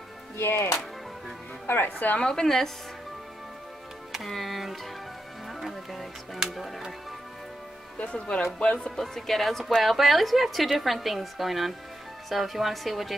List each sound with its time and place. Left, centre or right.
0.4 s speech: left
1.7 s a woman's voice: left
2.1 s speech: centre
4.1 s a woman's voice: centre
5.6 s music: centre
8.0 s speech: left
8.7 s a woman's voice: centre